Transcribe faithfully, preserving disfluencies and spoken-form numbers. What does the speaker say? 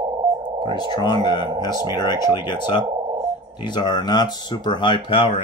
Pretty strong, the S meter actually gets up. These are not super high power.